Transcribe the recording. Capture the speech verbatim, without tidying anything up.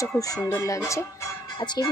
খুব সুন্দর লাগছে আজকে।